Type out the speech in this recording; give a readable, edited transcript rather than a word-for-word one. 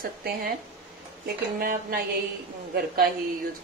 सकते हैं, लेकिन मैं अपना यही घर का ही यूज।